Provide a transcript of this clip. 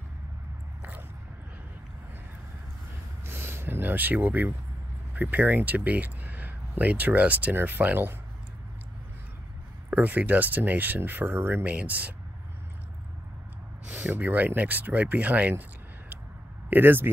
And now she will be preparing to be laid to rest in her final earthly destination for her remains. You'll be right behind. It is behind.